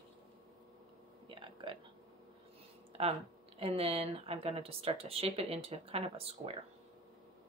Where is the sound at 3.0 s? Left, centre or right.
Right.